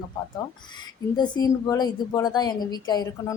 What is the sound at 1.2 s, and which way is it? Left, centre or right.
A woman's voice, centre.